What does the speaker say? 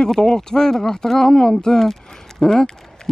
Wereldoorlog 2 erachteraan, want.